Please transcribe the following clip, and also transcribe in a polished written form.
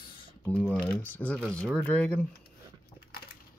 Blue Eyes. Is it Azure Dragon?